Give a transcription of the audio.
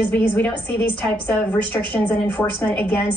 Because we don't see these types of restrictions and enforcement against.